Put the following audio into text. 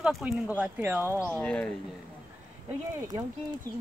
받고 있는 것 같아요. 예, 예. 여기 지금.